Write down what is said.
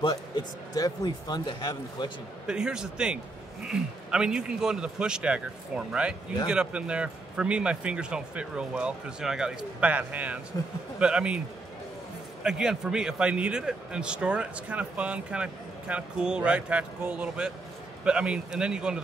But it's definitely fun to have in the collection. But here's the thing. I mean, you can go into the push dagger form, right? You can get up in there. For me, my fingers don't fit real well because, you know, I got these bad hands. But I mean, again, for me, if I needed it and store it, it's kind of fun, kind of cool, right? Tactical a little bit. But I mean, and then you go into